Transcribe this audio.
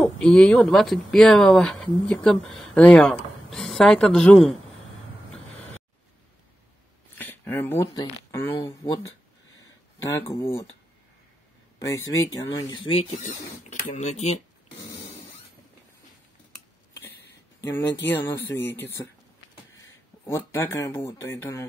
Ее 21 декабря с сайта Joom. Работает оно вот так вот. При свете оно не светится, в темноте оно светится. Вот так работает оно.